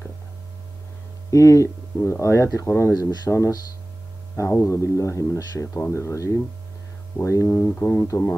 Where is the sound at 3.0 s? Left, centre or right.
Left.